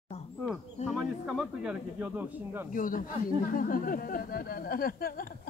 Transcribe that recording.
うん、たまに捕まっときゃるけ、行動不審だ。行動不審。